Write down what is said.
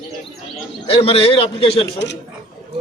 మన air applications.